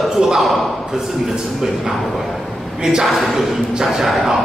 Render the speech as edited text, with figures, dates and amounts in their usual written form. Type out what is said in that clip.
做到了，可是你的成本已经拿不回来，因为价钱就已经降下来到。